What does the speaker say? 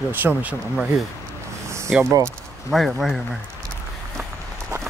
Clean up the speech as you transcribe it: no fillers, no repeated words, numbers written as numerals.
Yo, show me, show me. I'm right here. Yo, bro. I'm right here, I'm right here, I'm right here.